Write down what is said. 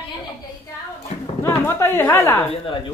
No, la moto ahí déjala.